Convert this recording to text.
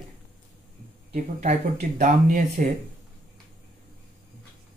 ট্রাইপডটির দাম নিয়েছে।